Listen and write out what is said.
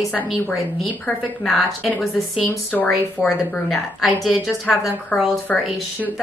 Sent me were the perfect match, and it was the same story for the brunette. I did just have them curled for a shoot.